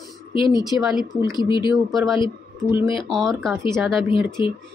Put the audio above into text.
ये नीचे वाली पुल की वीडियो, ऊपर वाली पुल में और काफ़ी ज़्यादा भीड़ थी।